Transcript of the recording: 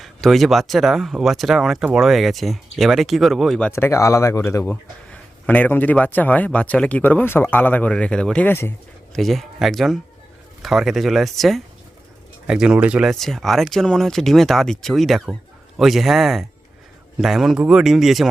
তো ওই যে বাচ্চাটা, ও বাচ্চাটা অনেকটা বড় হয়ে গেছে। এবারে কি করব, ওই বাচ্চাটাকে আলাদা করে দেবো। মানে এরকম যদি বাচ্চা হয়, বাচ্চা হলে কী করবো, সব আলাদা করে রেখে দেবো, ঠিক আছে। তো এই যে একজন খাবার খেতে চলে এসছে, একজন উড়ে চলে এসছে, আরেকজন মনে হচ্ছে ডিমে তা দিচ্ছে। ওই দেখো, ওই যে হ্যাঁ, ডায়মন্ড ঘুঘুও ডিম দিয়েছে।